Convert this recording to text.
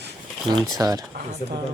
Windsor.